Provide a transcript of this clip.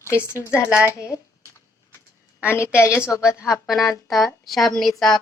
Receive झाला आहे आणि त्याच्यासोबत हा पण आलता साबणीचा.